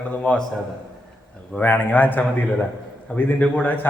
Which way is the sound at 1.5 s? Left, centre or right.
Left.